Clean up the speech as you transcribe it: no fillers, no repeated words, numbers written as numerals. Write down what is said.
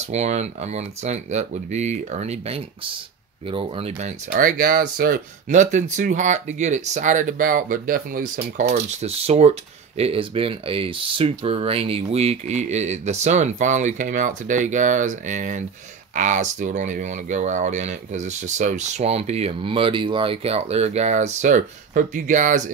One, I'm going to think that would be Ernie Banks. Good old Ernie Banks. All right, guys, so nothing too hot to get excited about, but definitely some cards to sort. It has been a super rainy week. The sun finally came out today, guys, and I still don't even want to go out in it because it's just so swampy and muddy like out there, guys. So, hope you guys